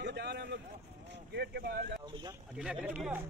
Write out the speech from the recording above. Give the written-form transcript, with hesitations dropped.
जा रहे हैं हम लोग गेट के बाहर। अकेले अकेले।